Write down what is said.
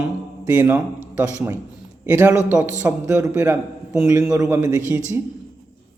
তেন, তস্মৈ। এটা হলো তৎশব্দ রূপের পুংলিঙ্গ রূপ আমি দেখিয়েছি।